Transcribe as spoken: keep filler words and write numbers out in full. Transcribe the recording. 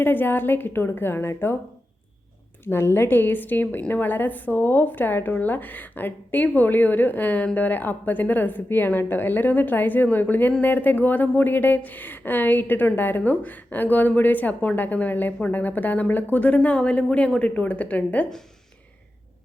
ജാറിലേക്ക് ഇട്ട് കൊടുക്കുകയാണ് കേട്ടോ. നല്ല ടേസ്റ്റിയും പിന്നെ വളരെ സോഫ്റ്റ് ആയിട്ടുള്ള അടിപൊളി ഒരു എന്താ പറയുക അപ്പത്തിന്റെ റെസിപ്പിയാണ് കേട്ടോ. എല്ലാവരും ഒന്ന് ട്രൈ ചെയ്ത് നോക്കിക്കോളൂ. ഞാൻ നേരത്തെ ഗോതമ്പ് പൊടിയുടെ ഇട്ടിട്ടുണ്ടായിരുന്നു, ഗോതമ്പ് പൊടി വെച്ച് അപ്പം ഉണ്ടാക്കുന്ന, വെള്ളയപ്പം ഉണ്ടാക്കുന്നത്. അപ്പോൾ അതാ നമ്മൾ കുതിർന്ന അവലും കൂടി അങ്ങോട്ട് ഇട്ട് കൊടുത്തിട്ടുണ്ട്.